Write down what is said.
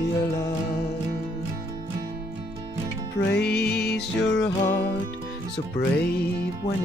Your love. Praise your heart so brave when.